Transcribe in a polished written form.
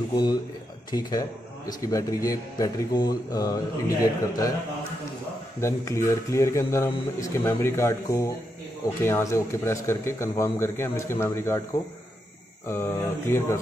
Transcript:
बिल्कुल ठीक है इसकी बैटरी, ये बैटरी को इंडिकेट करता है। Then clear के अंदर हम इसके मेमोरी कार्ड को ओके, यहाँ से ओके प्रेस करके कंफर्म करके हम इसके मेमोरी कार्ड को क्लियर कर।